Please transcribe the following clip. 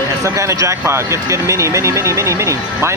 Yeah, some kind of jackpot. Get a mini, mini, mini, mini, mini.